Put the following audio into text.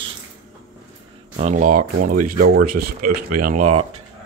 Unlocked. One of these doors is supposed to be unlocked.